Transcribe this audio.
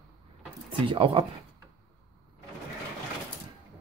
Ziehe ich auch ab.